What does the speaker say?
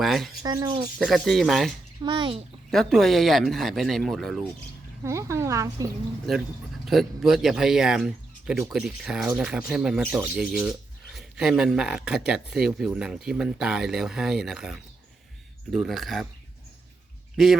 ไหม สนุก จะกระจี้ไหม ไม่ แล้วตัวใหญ่ๆมันหายไปไหนหมดแล้วลูก เฮ้ยข้างล่างสี แล้วเธอเบิร์ดอย่าพยายามกระดุกกระดิกเท้านะครับ ให้มันมาตอดเยอะๆ ให้มันมาขจัดเซลล์ผิวหนังที่มันตายแล้วให้นะครับ ดูนะครับ ดี